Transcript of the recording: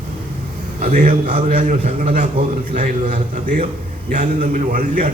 അദ്ദേഹം കാമരാജ സംഘടനാ കോൺഗ്രസിലായിരുന്ന കാലത്ത് അദ്ദേഹം ഞാനും തമ്മിൽ വലിയ.